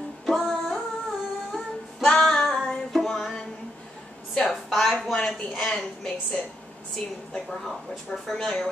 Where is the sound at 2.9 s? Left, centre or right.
Centre.